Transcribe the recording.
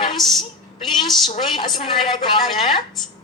Please, please wait to be recognized. Comment.